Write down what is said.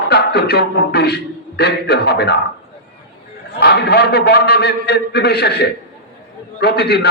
রক্তাক্ত 24 দেখতে হবে না। আমি ধর্ম বর্ণ নির্বিশেষে প্রতিটি।